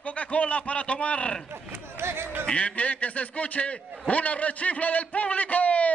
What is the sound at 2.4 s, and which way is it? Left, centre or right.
A man's voice, left.